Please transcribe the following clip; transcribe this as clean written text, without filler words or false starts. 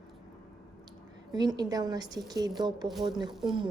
Він іде у нас стійкий до погодних умов.